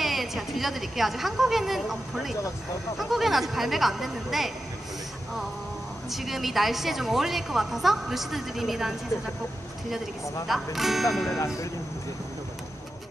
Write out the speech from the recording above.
제가 들려드릴게요. 아직 한국에는 벌레 있다. 한국에는 아직 발매가 안 됐는데 지금 이 날씨에 좀 어울릴 것 같아서 Lucid Dream이라는 제 자작곡 들려드리겠습니다. 노래를 안 들리는지.